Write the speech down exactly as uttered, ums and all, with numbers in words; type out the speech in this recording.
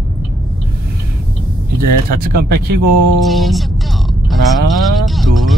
이제 좌측 깜빡 켜고 하나, 둘.